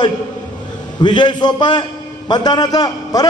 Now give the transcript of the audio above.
विजय सोपा आहे मतदानाचा.